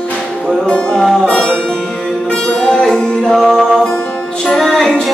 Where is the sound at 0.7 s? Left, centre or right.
Centre.